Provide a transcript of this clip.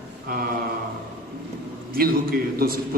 А відгуки досить.